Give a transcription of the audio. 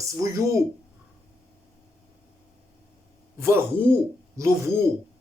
Свою вагу нову.